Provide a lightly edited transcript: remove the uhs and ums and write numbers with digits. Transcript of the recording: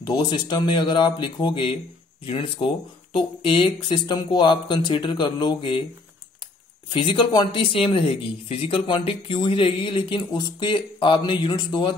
दो सिस्टम में अगर आप लिखोगे यूनिट्स को तो एक सिस्टम को आप कंसीडर कर लोगे, physical quantity same रहेगी, physical quantity Q ही रहेगी, लेकिन उसके आपने यूनिट्स